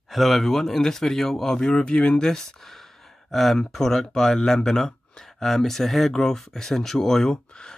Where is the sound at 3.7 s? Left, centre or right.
Centre.